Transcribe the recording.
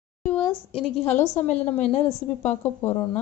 viewers, இன்றைக்கி hello சமையலில் நம்ம என்ன ரெசிபி பார்க்க போகிறோன்னா,